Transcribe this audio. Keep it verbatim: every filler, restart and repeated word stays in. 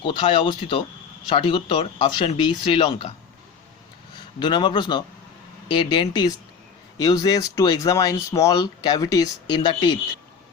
কোথায় অবস্থিত? সঠিক উত্তর অপশন বি, শ্রীলঙ্কা। দু নম্বর প্রশ্ন, A dentist uses to examine small cavities in the teeth.